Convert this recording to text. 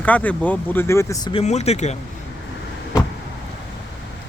Бо будуть дивитися собі мультики.